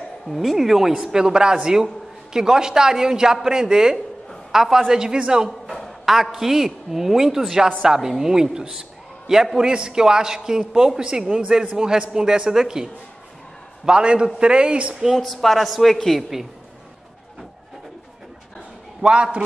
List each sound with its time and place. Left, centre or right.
0.3 s speech: centre
1.0 s a man's voice: centre
5.5 s a woman's voice: centre
13.8 s a man's voice: right
15.1 s speech: centre
18.9 s a man's voice: right